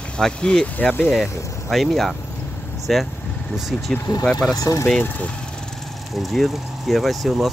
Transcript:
Aqui é a BR, a MA, certo? No sentido que vai para São Bento, entendido? Que vai ser o nosso.